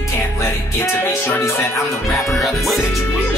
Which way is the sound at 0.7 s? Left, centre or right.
Left.